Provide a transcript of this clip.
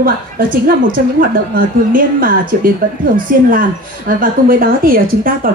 Ạ? Đó chính là một trong những hoạt động thường niên mà Triệu Điền vẫn thường xuyên làm. Và cùng với đó thì chúng ta còn.